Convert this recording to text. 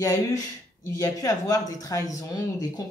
Il y a pu avoir des trahisons ou des